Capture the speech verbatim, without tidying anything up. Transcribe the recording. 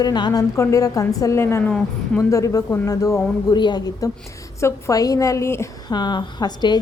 ನಾನು ಅಂದ್ಕೊಂಡಿರೋ ಕನಸಲ್ಲೇ ನಾನು ಮುಂದುವರಿಬೇಕು ಅನ್ನೋದು ಅವನ ಗುರಿಯಾಗಿತ್ತು. ಸೊ ಫೈನಲಿ ಆ ಸ್ಟೇಜ್.